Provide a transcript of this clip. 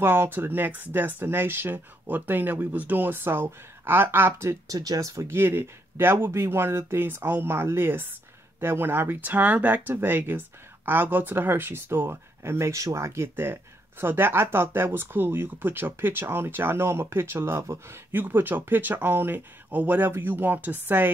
On to the next destination or thing that we was doing. So I opted to just forget it. That would be one of the things on my list that when I return back to Vegas, I'll go to the Hershey store and make sure I get that. So that I thought that was cool. You could put your picture on it. Y'all know I'm a picture lover. You could put your picture on it or whatever you want to say.